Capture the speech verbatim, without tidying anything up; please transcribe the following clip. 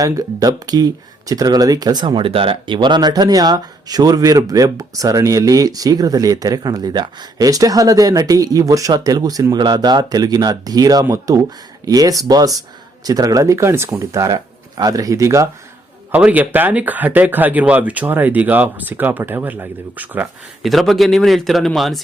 ಡಬ್ಕಿ ಚಿತ್ರಗಳಲ್ಲಿ ಕೆಲಸ ಮಾಡಿದ್ದಾರೆ. ಇವರ ನಟನೆಯ ಶೂರ್ವೀರ್ ವೆಬ್ ಸರಣಿಯಲ್ಲಿ ಶೀಘ್ರದಲ್ಲೇ ತೆರೆ ಕಾಣಲಿದೆ. ಎಷ್ಟೇ ಅಲ್ಲದೆ ನಟಿ ಈ ವರ್ಷ ತೆಲುಗು ಸಿನಿಮಾಗಳಾದ ತೆಲುಗಿನ ಧೀರ ಮತ್ತು ಏಸ್ ಬಾಸ್ ಚಿತ್ರಗಳಲ್ಲಿ ಕಾಣಿಸಿಕೊಂಡಿದ್ದಾರೆ. ಆದರೆ ಇದೀಗ ಅವರಿಗೆ ಪ್ಯಾನಿಕ್ ಅಟ್ಯಾಕ್ ಆಗಿರುವ ವಿಚಾರ ಇದೀಗ ಸಿಕ್ಕಾಪಟ್ಟೆ ವೈರಲ್ ಆಗಿದೆ. ವೀಕ್ಷಕರ, ಇದರ ಬಗ್ಗೆ ನೀವೇನು ಹೇಳ್ತೀರಾ? ನಿಮ್ಮ ಅನಿಸಿಕೆ.